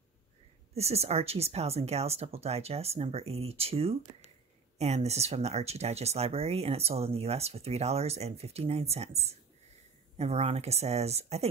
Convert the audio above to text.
This is Archie's Pals and Gals Double Digest number 82. And this is from the Archie Digest Library, and it's sold in the U.S. for $3.59. And Veronica says, I think